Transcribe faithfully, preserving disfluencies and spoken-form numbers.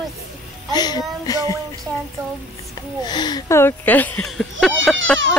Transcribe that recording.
I'm going cancel school. Okay.